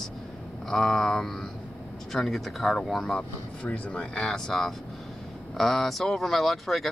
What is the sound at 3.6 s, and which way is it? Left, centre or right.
Speech, left.